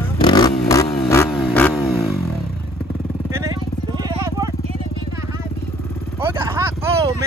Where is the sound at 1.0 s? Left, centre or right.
Centre.